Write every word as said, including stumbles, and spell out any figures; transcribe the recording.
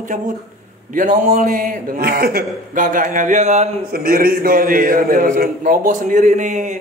Cabut. Dia nongol nih dengan gagahnya dia kan. Sendiri doang, ya, Sendiri, dia langsung nerobos sendiri nih.